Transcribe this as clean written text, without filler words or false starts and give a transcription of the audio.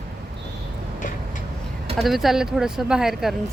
आता मी चालले थोडंसं बाहेर, कारण.